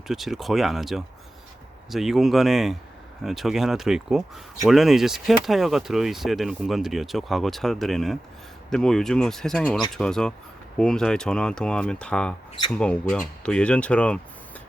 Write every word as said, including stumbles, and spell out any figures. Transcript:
조치를 거의 안 하죠. 그래서 이 공간에 저기 하나 들어있고, 원래는 이제 스페어 타이어가 들어있어야 되는 공간들이었죠, 과거 차들에는. 근데 뭐 요즘은 세상이 워낙 좋아서 보험사에 전화 한 통화하면 다 금방 오고요. 또 예전처럼.